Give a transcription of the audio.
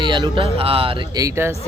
এই আলুটা। আর এইটা।